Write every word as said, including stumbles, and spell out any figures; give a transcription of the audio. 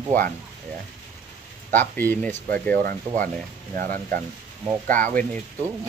Perempuan ya. Tapi ini sebagai orang tua nih menyarankan mau kawin itu.